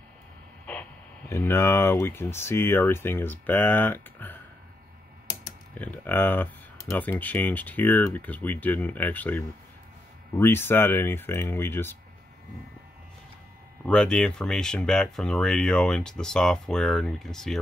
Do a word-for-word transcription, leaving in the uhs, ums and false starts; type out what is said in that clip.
And now we can see everything is back. And F. Nothing changed here because we didn't actually reset anything. We just read the information back from the radio into the software, and we can see